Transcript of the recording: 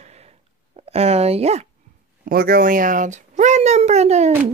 Yeah. We're going out. Random Brandon!